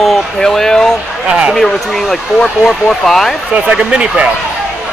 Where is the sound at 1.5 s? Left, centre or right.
Centre.